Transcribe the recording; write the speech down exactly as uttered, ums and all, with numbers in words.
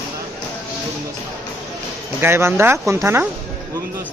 গাইবান্ধা কোন থানা? গোবিন্দ।